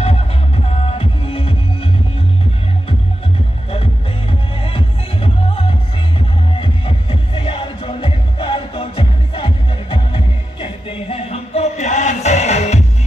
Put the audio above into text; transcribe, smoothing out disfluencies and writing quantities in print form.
हमारी, करते हैं ऐसी होशियारी। दिल से यार जो ले पुकार तो जान निसार कर डाले, कहते हैं हमको प्यार से।